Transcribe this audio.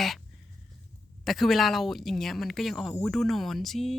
แต่คือเวลาเราอย่างเงี้ยมันก็ยังออกอุ้ยดูหนอนสิ